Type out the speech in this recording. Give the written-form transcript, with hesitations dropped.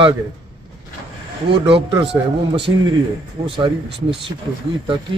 है, वो डॉक्टर्स है, वो मशीनरी है, वो सारी इसमें शिफ्ट होगी ताकि।